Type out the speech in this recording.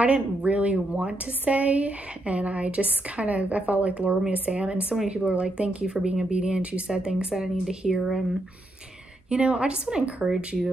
I didn't really want to say, and I just kind of, I felt like the Lord wanted me to say them. And so many people are like, thank you for being obedient. You said things that I need to hear. And, you know, I just want to encourage you.